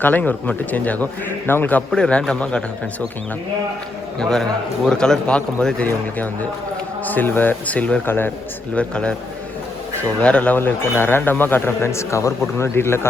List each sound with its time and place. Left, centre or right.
0.0 s speech: left
1.5 s speech: left
2.0 s a man's voice: left
4.2 s a man's voice: centre
7.0 s speech: left
8.0 s speech: left
8.7 s a man's voice: left
10.2 s a man's voice: left
10.5 s speech: left
11.8 s a man's voice: left